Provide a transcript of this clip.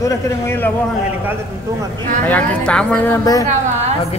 Quieren oír la voz angelical de Tuntún aquí. Ay, aquí estamos, miren, ve. Aquí.